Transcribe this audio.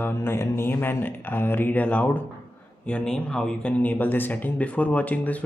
name and read aloud your name. How you can enable this setting. Before watching this